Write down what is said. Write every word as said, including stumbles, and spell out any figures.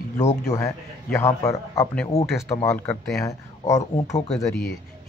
लोग जो हैं यहाँ पर अपने ऊँट इस्तेमाल करते हैं और ऊँटों के ज़रिए।